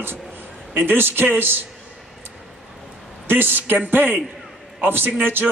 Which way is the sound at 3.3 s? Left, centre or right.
Right.